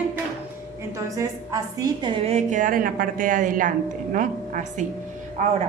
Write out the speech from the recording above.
Entonces así te debe de quedar en la parte de adelante, ¿no? Así. Ahora,